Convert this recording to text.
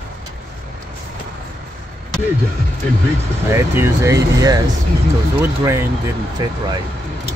I had to use ABS because wood grain didn't fit right.